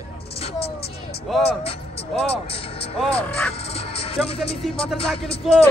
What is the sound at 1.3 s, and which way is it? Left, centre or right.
Speech, centre.